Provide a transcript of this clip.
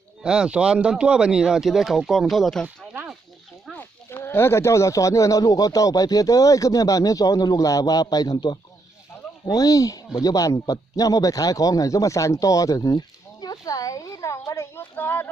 เออ สอนตันตัวบัดนี้ สิได้เข้ากล้องโทรทัศน์ เออ ก็เจ้าละสอน เออ เอาลูกเอาเต้าไปเพชรเอ้ย คือเมียบ้านเมียซองเนาะลูกหลาว่าไปทันตัว โอ้ย บ่อยู่บ้าน ปัดยามเฮาไปขายของให้ จะมาสร้างต่อเถอะหึ อยู่ไส น้องบ่ได้อยู่ต่อ